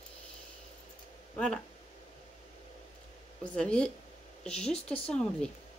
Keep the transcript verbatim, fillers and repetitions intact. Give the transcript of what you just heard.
Voilà. Vous avez juste ça à enlever.